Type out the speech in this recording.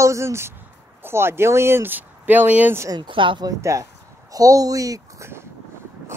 Thousands, quadrillions, billions, and crap like that. Holy.